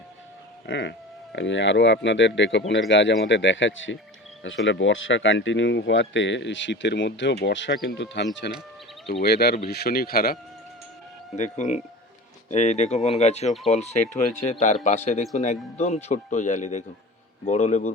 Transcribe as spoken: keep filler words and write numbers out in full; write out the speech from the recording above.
হ্যাঁ, আমি আরও আপনাদের ডেকোপনের গাছ আমাদের দেখাচ্ছি। আসলে বর্ষা কন্টিনিউ হওয়াতে এই শীতের মধ্যেও বর্ষা কিন্তু থামছে না, তো ওয়েদার ভীষণই খারাপ। দেখুন এই ডেকোপন গাছেও ফল সেট হয়েছে। তার পাশে দেখুন একদম ছোট্ট জালি, দেখুন বড় লেবুর।